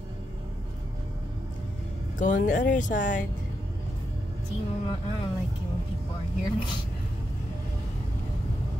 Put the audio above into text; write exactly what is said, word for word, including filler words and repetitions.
Go on the other side. See, Mama, I don't like it when people are here.